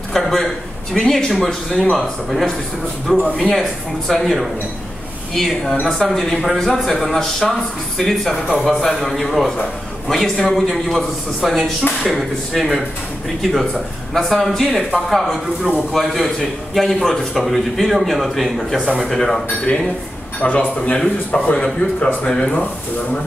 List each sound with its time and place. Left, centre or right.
0.1 s a man's voice: centre
8.8 s a man's voice: centre
20.4 s speech: left
22.0 s speech: centre